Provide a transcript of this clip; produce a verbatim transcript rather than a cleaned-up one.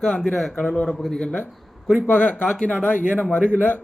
ஆந்திர கடலோர பகுதிகளில், குறிப்பாக காக்கிநாடா, ஏனம் அருகில்.